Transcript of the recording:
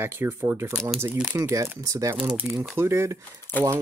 Back here, 4 different ones that you can get, so that one will be included along